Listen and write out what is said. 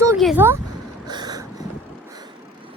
저기에서?